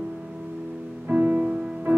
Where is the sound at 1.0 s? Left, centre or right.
Right.